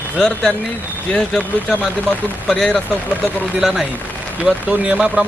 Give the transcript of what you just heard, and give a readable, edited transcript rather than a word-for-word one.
जर त्यांनी JSWच्या माध्यमातून पर्यायी रस्ता उपलब्ध करून दिला नाही किंवा तो नियमाप्रमाणे.